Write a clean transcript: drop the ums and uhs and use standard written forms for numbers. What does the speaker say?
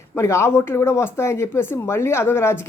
మనకి ఆ ఓట్లు కూడా వస్తాయని చెప్పేసి మళ్ళీ అదొక రాజకీయం.